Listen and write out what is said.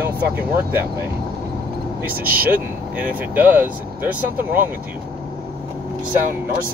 Don't fucking work that way. At least it shouldn't. And if it does, there's something wrong with you. You sound narcissistic.